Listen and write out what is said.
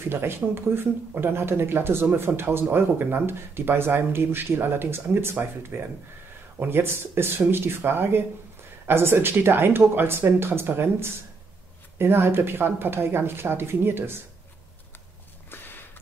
Viele Rechnungen prüfen und dann hat er eine glatte Summe von 1000 Euro genannt, die bei seinem Lebensstil allerdings angezweifelt werden. Und jetzt ist für mich die Frage, also es entsteht der Eindruck, als wenn Transparenz innerhalb der Piratenpartei gar nicht klar definiert ist.